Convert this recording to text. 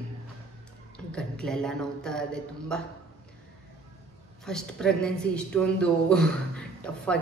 ಗಂಟ್ಲೆಲ್ಲ ನೋವ್ತಾ ಇದೆ ತುಂಬ. First pregnancy ಇಷ್ಟೊಂದು ಟಫ್.